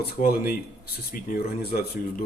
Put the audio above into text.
Схвалений Всесвітньою організацією.